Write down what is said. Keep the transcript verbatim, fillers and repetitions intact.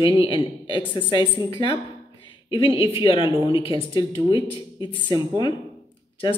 Joining an exercising club. Even if you are alone, you can still do it. It's simple. Just